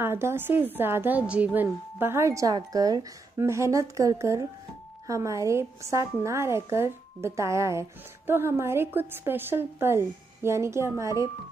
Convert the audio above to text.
आधा से ज़्यादा जीवन बाहर जाकर मेहनत कर कर हमारे साथ ना रहकर बिताया है। तो हमारे कुछ स्पेशल पल, यानी कि हमारे।